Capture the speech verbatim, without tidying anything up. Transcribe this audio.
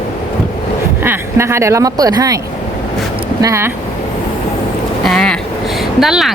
อ่ะนะคะ เดี๋ยวเรามาเปิดให้ นะคะ อ่า ด้านหลัง